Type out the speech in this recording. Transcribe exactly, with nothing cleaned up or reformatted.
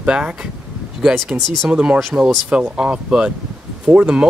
Back, you guys can see some of the marshmallows fell off, but for the most